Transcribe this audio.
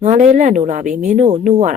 ငါလည်းလန့်နိုးလာပြီးမင်းတို့ကိုနှိုးရ